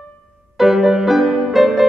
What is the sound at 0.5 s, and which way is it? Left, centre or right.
Music, centre.